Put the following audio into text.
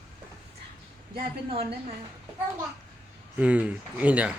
ยายไปนอนได้ไหม Ina.